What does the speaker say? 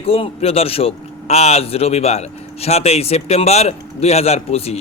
প্রিয় দর্শক, আজ রবিবার 7ই সেপ্টেম্বর 2025।